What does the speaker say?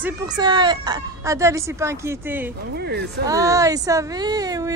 C'est pour ça, Adal, il s'est pas inquiété. Ah oui, ça. Ah, il savait, oui.